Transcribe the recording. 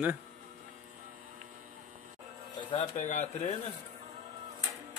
Né? Aí vai pegar a trena.